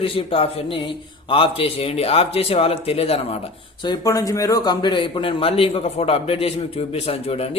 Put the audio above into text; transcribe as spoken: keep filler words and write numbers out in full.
Receipt ఆప్షన్ని of చేసేయండి. Of చేసే వాళ్ళకి తెలియదు అనమాట. సో ఇప్పటి నుంచి మీరు కంప్లీట్, ఇప్పుడు నేను మళ్ళీ ఇంకొక ఫోటో అప్డేట్ చేసి మీకు చూపిస్తాను చూడండి.